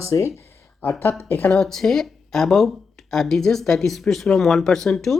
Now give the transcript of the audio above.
আছে, অর্থাৎ এখানে হচ্ছে about disease that spreads from one person to